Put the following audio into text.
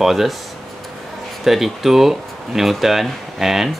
Forces, 32 Newton and